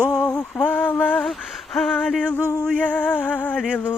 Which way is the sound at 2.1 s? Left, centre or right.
Centre.